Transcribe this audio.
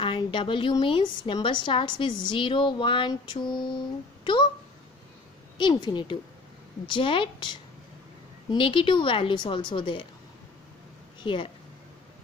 And W means number starts with 0, 1, 2 to infinity. Z, negative values also there here.